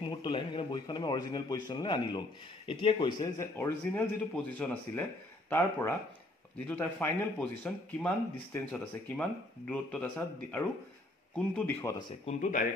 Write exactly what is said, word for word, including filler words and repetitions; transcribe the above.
মুহূৰ্তলৈ আহিম, সেইকাৰণে বহীখন আমি অৰিজিনেল পজিশ্যনলৈ আনি ল'ম। এতিয়া কৈছে যে অৰিজিনেল যিটো পজিশ্যন আছিলে, তাৰ পৰা যিটো তাৰ ফাইনেল পজিশ্যন কিমান ডিষ্টেঞ্চত আছে, কিমান দূৰত্বত আছে আৰু কোনটো দিশত আছে, কোনটো ডাইৰেকশ্যন।